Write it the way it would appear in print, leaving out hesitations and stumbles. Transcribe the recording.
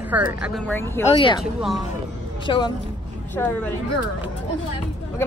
Hurt. I've been wearing heels for too long. Show them. Show everybody. Girl. Look at